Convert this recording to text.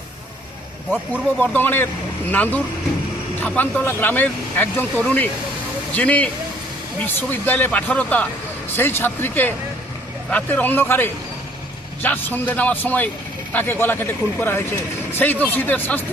পূর্ব বর্ধমানের নান্দুর ঝাপানতলা গ্রামের একজন তরুণী, যিনি বিশ্ববিদ্যালয়ে পাঠরতা, সেই ছাত্রীকে রাতের অন্ধকারে যার সন্ধে নেওয়ার সময় তাকে গলা কেটে খুন করা হয়েছে। সেই দোষীদের শাস্তি।